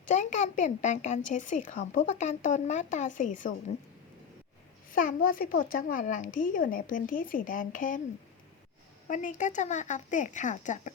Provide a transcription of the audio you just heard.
แจ้งการเปลี่ยนแปลงการใช้สิทธิของผู้ประกันตนมาตรา 40 3บวก16 จังหวัดหลังที่อยู่ในพื้นที่สีแดงเข้ม วันนี้ก็จะมาอัปเดตข่าวจาก